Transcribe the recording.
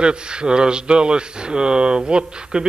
Рождалась вот в кабинете.